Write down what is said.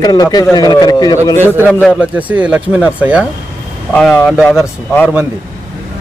Location వచ్చేసి Lakshmi Narasayya and others 6 మంది.